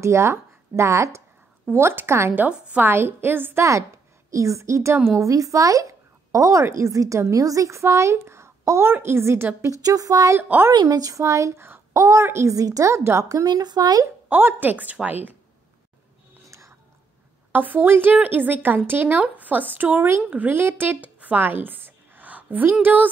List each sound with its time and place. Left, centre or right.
0.0 s a woman's voice: right
3.6 s a woman's voice: right
9.8 s a woman's voice: right
10.7 s a woman's voice: right
13.5 s speech: right
14.3 s a woman's voice: right
16.4 s whispering: right
17.5 s a woman's voice: right